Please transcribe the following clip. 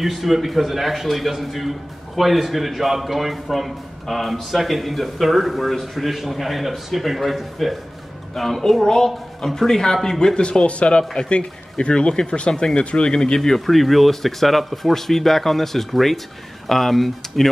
Used to it because it actually doesn't do quite as good a job going from second into third, whereas traditionally I end up skipping right to fifth. Overall, I'm pretty happy with this whole setup. I think if you're looking for something that's really going to give you a pretty realistic setup, the force feedback on this is great.